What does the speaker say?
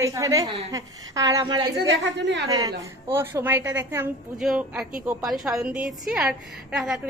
এখানে। আর আমার আজকে দেখার জন্য আরো এলাম। ও সময়টা দেখে আমি পুজো আর কি গোপাল শয়ন দিয়েছি আর রাধা।